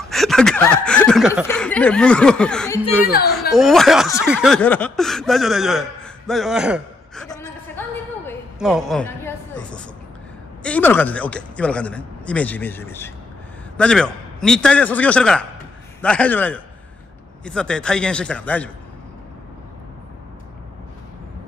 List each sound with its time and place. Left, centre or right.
0.0 s speech: centre
3.1 s a woman's voice: left
3.3 s speech: centre
8.3 s a sound: centre
10.6 s speech: centre